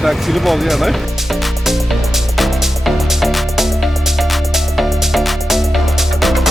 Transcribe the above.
ടാക്സിയിൽ പോവുകയാണ്.